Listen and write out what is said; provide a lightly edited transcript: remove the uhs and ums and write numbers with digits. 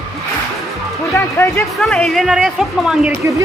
Buradan kayacaksın ama ellerini araya sokmaman gerekiyor.